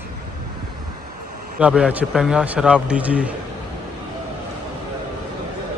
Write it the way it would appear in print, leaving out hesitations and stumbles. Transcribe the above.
భయ్యా చెప్పానుగా షరాఫ్ డీజీ.